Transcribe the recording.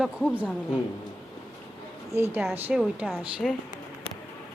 খুব ঝামেলা, এইটা আসে ওইটা আসে।